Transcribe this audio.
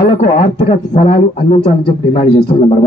వాళ్ళకు ఆర్థిక ఫలాలు అందించాలని చెప్పి డిమాండ్ చేస్తున్నాం. నెంబర్.